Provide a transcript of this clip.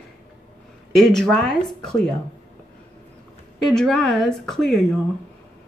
It dries clear. It dries clear, y'all.